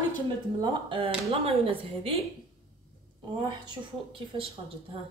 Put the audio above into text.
كملت من la mayonnaise هذه وراح تشوفوا كيفاش خرجت. ها.